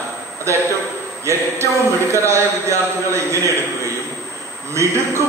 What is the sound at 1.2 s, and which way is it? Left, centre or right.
A man's voice, right.